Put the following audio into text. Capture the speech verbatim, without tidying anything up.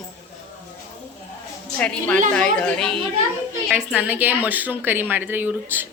ಕರಿ ಮಾಡ್ತಾ ಇದ್ದಾರೆ ಗೈಸ್. ನನಗೆ ಮಶ್ರೂಮ್ ಕರಿ ಮಾಡಿದರೆ ಇವರು.